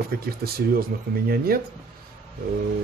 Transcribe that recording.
Каких-то серьезных у меня нет.